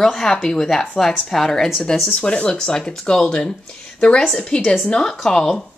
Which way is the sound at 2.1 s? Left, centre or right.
Centre.